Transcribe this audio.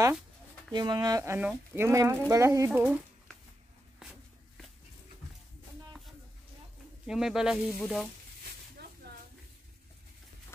Yung mga ano, yung may balahibo. Yung may balahibo daw.